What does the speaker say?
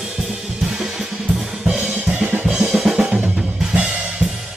(no speech)